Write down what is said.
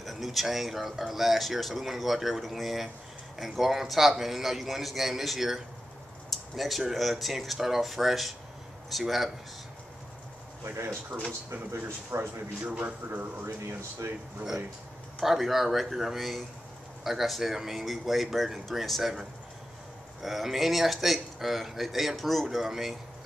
A new change our last year, so we want to go out there with a win and go on top. And you know, you win this game this year, next year the team can start off fresh and see what happens. Like I asked Kurt, what's been the bigger surprise, maybe your record or Indiana State, really? Probably our record. I mean, like I said, I mean, we way better than 3-7. I mean, Indiana State, they improved though. I mean,